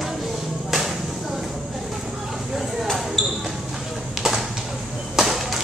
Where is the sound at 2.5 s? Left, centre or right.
Centre.